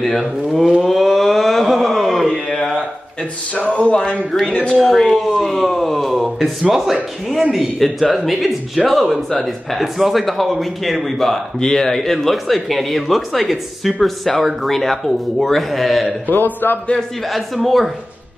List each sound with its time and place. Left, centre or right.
0.0 s speech: centre
0.8 s a sound: centre
2.3 s a sound: centre
3.7 s speech: left
4.8 s speech: centre
16.3 s speech: left
17.3 s speech: centre